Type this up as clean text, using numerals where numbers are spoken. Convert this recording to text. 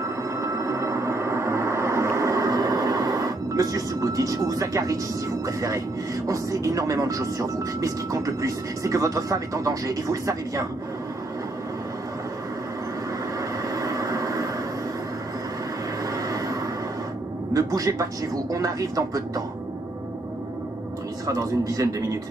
Monsieur Subotic, ou Zakaric si vous préférez. On sait énormément de choses sur vous, mais ce qui compte le plus, c'est que votre femme est en danger, et vous le savez bien. Ne bougez pas de chez vous, on arrive dans peu de temps. On y sera dans une dizaine de minutes.